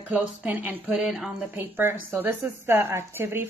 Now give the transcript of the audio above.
Clothespin and put it on the paper. So this is the activity.